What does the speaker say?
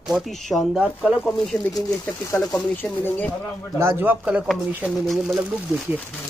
बहुत ही शानदार colour combination देखेंगे, इस टाइप के कलर कॉम्बिनेशन मिलेंगे, लाजवाब कलर कॉम्बिनेशन मिलेंगे। मतलब लुक देखिए।